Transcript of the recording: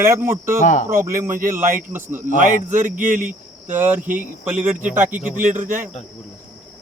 सगळ्यात मोठं प्रॉब्लेम म्हणजे लाईट नसणं. लाईट जर गेली तर ही पलीकडची टाकी किती लिटरची आहे?